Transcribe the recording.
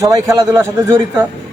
সবাই খেলাধুলার সাথে জড়িত।